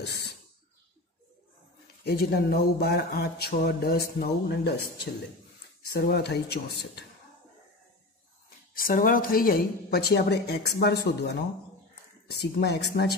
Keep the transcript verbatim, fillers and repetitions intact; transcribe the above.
દસ. એ જ રીતના નવ, બાર, આઠ, છ, દસ, નવ અને દસ. છેલ્લે સરવાળો થાય ચોસઠ. સરવાળો થઈ જાય પછી આપણે એક્સ બાર શોધવાનો, સિગ્મા એક્સના.